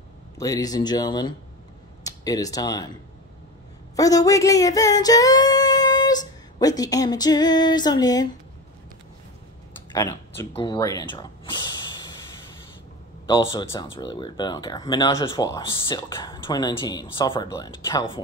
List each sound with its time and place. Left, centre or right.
0.4 s speech: centre
3.9 s a sound: centre
9.9 s speech: centre
13.3 s speech: centre